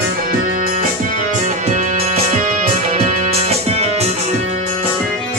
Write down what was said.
(no speech)